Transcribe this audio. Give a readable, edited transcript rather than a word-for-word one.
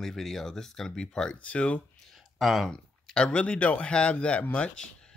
Video. This is going to be part two. I really don't have that much.